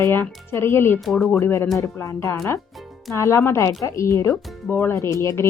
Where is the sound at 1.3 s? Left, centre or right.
Left.